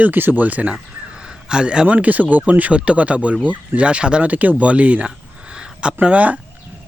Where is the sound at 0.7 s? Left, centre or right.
Centre.